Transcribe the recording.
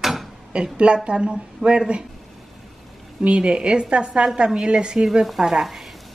El plátano verde. Mire, esta sal también le sirve para